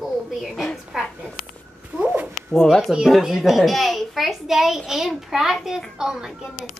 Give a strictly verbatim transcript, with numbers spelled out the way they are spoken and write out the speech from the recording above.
Will be your next practice. Ooh, Well, that's a busy, busy day. day. First day and practice. Oh my goodness.